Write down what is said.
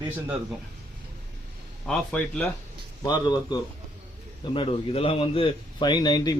டீசெண்டாக இருக்கும். ஆஃப் ஒயிட்டில் பார்டர் ஒர்க் வரும், எம்ப்ராய்டரி ஒர்க். இதெல்லாம் வந்து 590.